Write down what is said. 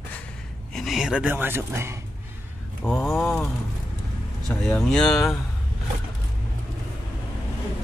Ini rada masuk nih. Oh, sayangnya.